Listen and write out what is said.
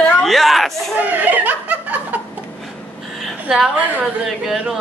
Yes! That one was a good one.